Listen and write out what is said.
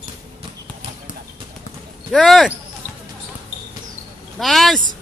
Ye. Nice.